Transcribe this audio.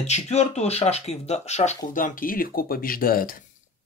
Четвертую шашку в дамке и легко побеждают.